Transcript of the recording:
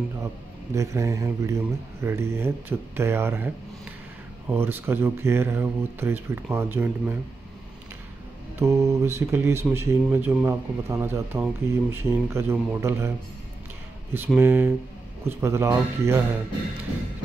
आप देख रहे हैं वीडियो में रेडी है, जो तैयार है। और इसका जो गियर है वो 3 स्पीड 5 जॉइंट में है। तो बेसिकली इस मशीन में जो मैं आपको बताना चाहता हूँ कि ये मशीन का जो मॉडल है इसमें कुछ बदलाव किया है।